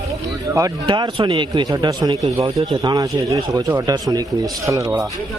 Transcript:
1821, 1821 ભાવ થયો છે. ધાણા છે, જોઈ શકો છો, 1821 કલરવાળા.